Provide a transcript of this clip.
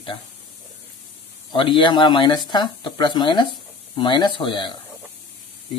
और ये हमारा माइनस था तो plus minus minus हो जाएगा।